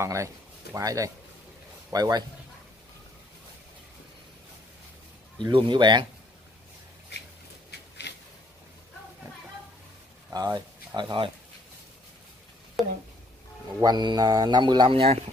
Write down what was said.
Đây, quay đây, quay quay. Luôn như bạn. Rồi, thôi thôi. Hoành 55 nha.